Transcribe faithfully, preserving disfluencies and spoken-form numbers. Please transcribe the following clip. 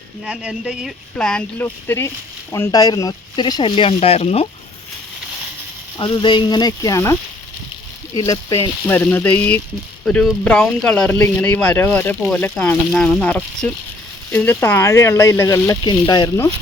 ഞാൻ എൻ്റെ ഈ പ്ലാന്റിൽ ഒത്തിരി ഉണ്ടായിരുന്നു, ഒത്തിരി ശല്യം ഉണ്ടായിരുന്നു. അത് ദേ ഇങ്ങനെയൊക്കെയാണ് ഇലപ്പേൻ വരുന്നത്. ഈ ഒരു ബ്രൗൺ കളറിൽ ഇങ്ങനെ ഈ വര വര പോലെ കാണുന്നതാണ്. നിറച്ചും ഇതിൻ്റെ താഴെയുള്ള ഇലകളിലൊക്കെ ഉണ്ടായിരുന്നു.